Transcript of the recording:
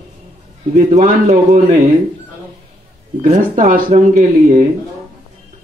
विद्वान लोगों ने गृहस्थ आश्रम के लिए।